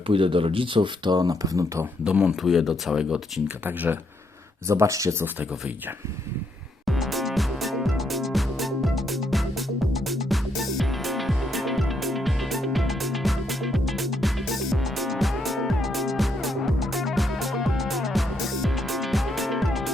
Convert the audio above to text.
Pójdę do rodziców, to na pewno to domontuję do całego odcinka. Także zobaczcie, co z tego wyjdzie.